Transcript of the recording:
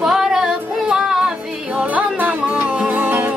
Agora com a viola na mão.